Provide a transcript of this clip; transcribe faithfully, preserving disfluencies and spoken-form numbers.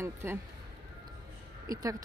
I tak.